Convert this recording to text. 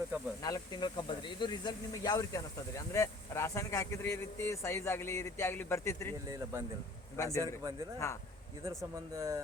ಕಬ್ಬ. 4 ತಿಂಗಳ ಕಬ್ಬದ್ರಿ. ಇದು ರಿಸಲ್ಟ್ ನಿಮಗೆ ಯಾವ ರೀತಿ ಅನಿಸ್ತದ್ರಿ? ಅಂದ್ರೆ ರಾಸಾಯನಿಕ ಹಾಕಿದ್ರಿ ಈ ರೀತಿ ಸೈಜ್ ಆಗಲಿ, ಈ ರೀತಿ ಆಗಲಿ ಬರ್ತಿತ್ರಿ? ಇಲ್ಲ ಇಲ್ಲ, ಬಂದಿಲ್ಲ. ಬಂದಿಲ್ರಿ. ರಾಸಾಯನಿಕ ಬಂದಿಲ್ಲ. ಇದ್ರ ಸಂಬಂಧ.